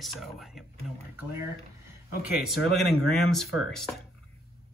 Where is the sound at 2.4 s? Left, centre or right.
Centre.